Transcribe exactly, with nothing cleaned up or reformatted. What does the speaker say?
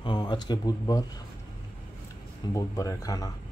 আজকে বুধবার, বুধবারের খানা।